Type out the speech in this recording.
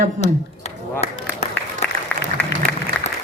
अपमान.